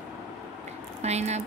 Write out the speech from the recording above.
Pineapple.